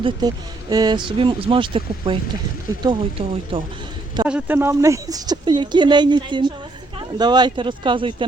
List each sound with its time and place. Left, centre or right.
0.0 s speech: centre
4.3 s speech: centre